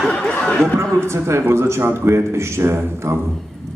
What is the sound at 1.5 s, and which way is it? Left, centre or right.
A man's voice, right.